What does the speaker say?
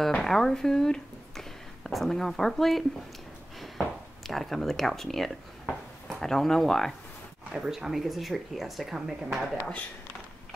Of our food, like something off our plate, got to come to the couch and eat it. I don't know why. Every time he gets a treat, he has to come make a mad dash.